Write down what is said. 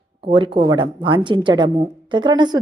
కోరుకోవడం, వాంఛించడము. త్రికరణ.